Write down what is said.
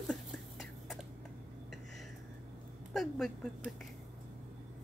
Çok tatlı. Bak bak bak bak.